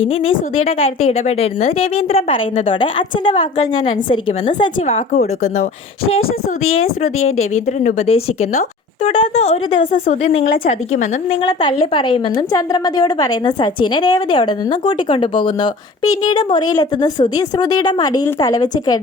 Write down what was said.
ഇനി നീ ശ്രുതിയുടെ കാര്യത്തിൽ ഇടപെടരുതെന്ന് രവീന്ദ്രൻ പറയുന്നതോടെ അച്ഛന്റെ വാക്കുകൾ ഞാൻ അനുസരിക്കുമെന്ന് സച്ചി വാക്കു കൊടുക്കുന്നു. ശേഷം ശ്രുതിയെയും ശ്രുതിയെയും രവീന്ദ്രൻ ഉപദേശിക്കുന്നു. തുടർന്ന് ഒരു ദിവസം ശ്രുതി നിങ്ങളെ ചതിക്കുമെന്നും നിങ്ങളെ തള്ളി പറയുമെന്നും ചന്ദ്രമതിയോട് പറയുന്ന സച്ചിനെ രേവതി അവിടെ നിന്നും കൂട്ടിക്കൊണ്ടുപോകുന്നു. പിന്നീട് മുറിയിലെത്തുന്ന ശ്രുതി ശ്രുതിയുടെ മടിയിൽ തലവെച്ച്.